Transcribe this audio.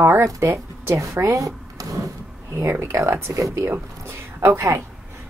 Are a bit different. Here we go. That's a good view. Okay.